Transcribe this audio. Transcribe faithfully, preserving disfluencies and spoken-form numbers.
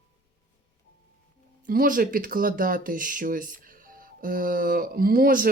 Може підкладати щось, е, може.